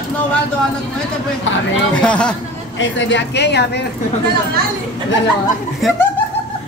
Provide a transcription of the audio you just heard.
No, Baldo anda con este, pues. A ver. Ese es de aquella, a ver. De la.